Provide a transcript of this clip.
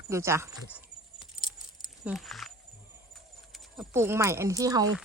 อยู่จ้ะ นี่ ปลูกใหม่อันที่เฮา